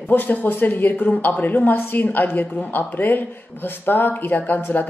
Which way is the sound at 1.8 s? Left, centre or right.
Left.